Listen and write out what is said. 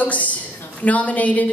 Folks nominated.